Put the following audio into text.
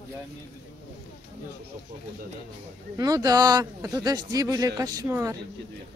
Ну да, а то дожди были, кошмар.